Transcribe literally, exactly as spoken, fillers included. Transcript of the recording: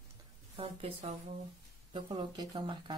Pronto, pessoal, vou, eu coloquei aqui um marcador.